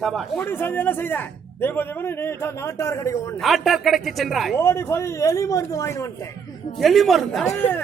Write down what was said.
முடிவு செய்து என்ன செய்த? தெய்வ தேவனு நீட்டா நாட்டார் கடைக்கு ஓடுனேன். நாட்டார் கடைக்கு சென்றாய். ஓடி போய் எலி மருந்து வாங்கிட்டு வந்துட்டேன். எலி மருந்தா?